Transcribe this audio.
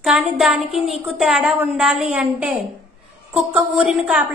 కానీ దానికి నీకు తేడా ఉండాలి అంటే కుక్క ఊరిని కాపలా.